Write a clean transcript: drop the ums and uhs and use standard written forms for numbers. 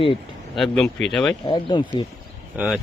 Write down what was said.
Fit. একদম fit, হ্যাঁ ভাই? একদম ফিট। আচ্ছা।